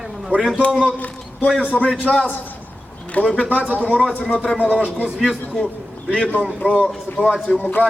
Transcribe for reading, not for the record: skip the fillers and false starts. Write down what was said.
Орієнтовно в той самий час, коли в 15-му році ми отримали важку звістку літом про ситуацію в Мукачеві.